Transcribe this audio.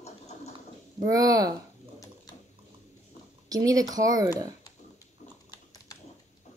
Bruh. Give me the card.